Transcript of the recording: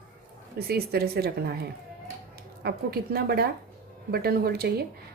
इसे इस तरह से रखना है। आपको कितना बड़ा बटन होल चाहिए।